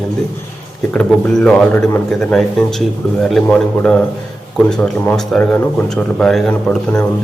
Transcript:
ఇక్కడ బొబ్బిలిలో ఆల్రెడీ మనకైతే నైట్ నుంచి ఇప్పుడు ఎర్లీ మార్నింగ్ కూడా కొన్ని చోట్ల మోస్తారుగాను కొన్ని చోట్ల భారీగాను పడుతూనే ఉంది.